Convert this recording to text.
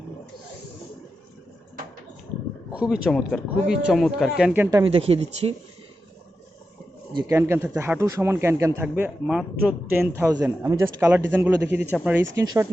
খুবই চমৎকার, খুবই চমৎকার। ক্যানক্যানটা আমি দেখিয়ে দিচ্ছি, যে can can থাকছে, হাঁটু সমান can can থাকবে, মাত্র 10,000। আমি জাস্ট কালার ডিজাইনগুলো দেখিয়ে দিচ্ছি, আপনারা স্ক্রিনশট।